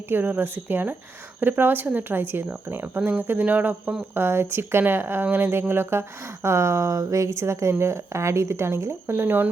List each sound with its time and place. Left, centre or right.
0.1 s speech: right
4.1 s speech: right